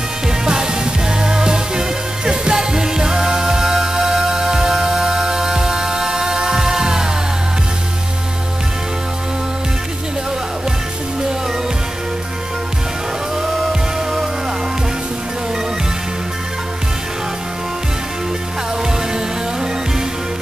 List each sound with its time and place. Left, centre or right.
0.5 s music: right